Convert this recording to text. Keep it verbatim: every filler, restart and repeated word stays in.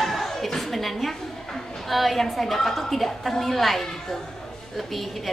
Jadi sebenarnya eh, yang saya dapat tuh tidak ternilai gitu. Lebih.